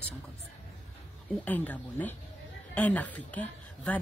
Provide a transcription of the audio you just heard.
Comme ça, où un Gabonais, un Africain va.